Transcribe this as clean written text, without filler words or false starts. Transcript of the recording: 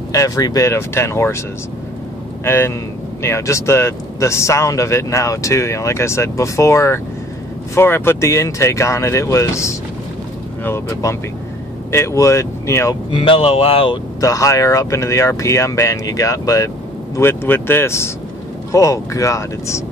Every bit of 10 horses. And, you know, just the sound of it now too. You know, like I said, before I put the intake on it, it was a little bit bumpy. It would, you know, mellow out the higher up into the RPM band you got, but with this, oh god, it's